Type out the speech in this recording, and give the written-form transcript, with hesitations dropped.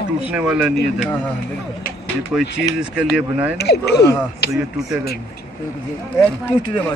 टूटने वाला नहीं है। देखो, ये कोई चीज़ इसके लिए बनाए ना, तो ये टूटेगा नहीं।